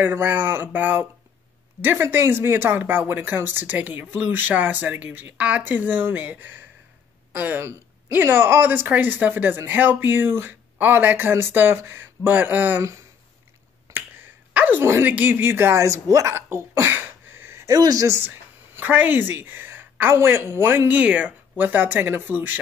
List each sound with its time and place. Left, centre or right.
0.0 s speech: right
13.8 s finger snapping: right
14.5 s a sound: right
14.8 s a woman's voice: right
15.8 s speech: right
16.3 s a sound: right
17.7 s speech: right
18.0 s a sound: right
18.9 s a woman's voice: right
20.9 s speech: centre